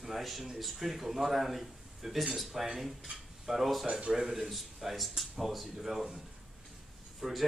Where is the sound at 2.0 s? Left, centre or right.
Centre.